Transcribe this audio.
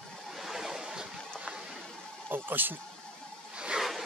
أو قشن.